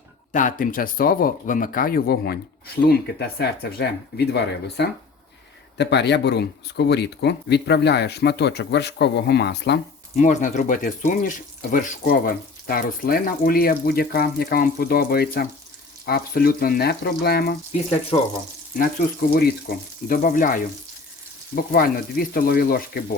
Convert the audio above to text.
Та тимчасово вимикаю вогонь. Шлунки та серце вже відварилося. Тепер я беру сковорідку, відправляю шматочок вершкового масла. Можна зробити суміш вершкове та рослина олія будь-яка, яка вам подобається. Абсолютно не проблема. Після чого на цю сковорідку додаю буквально 2 столові ложки.